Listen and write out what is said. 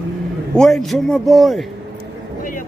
Waiting for my boy.